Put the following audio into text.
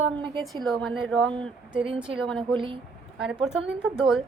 রং মেখেছিল, মানে রং যেদিন ছিল, মানে হোলি, মানে প্রথম দিন তো দোল।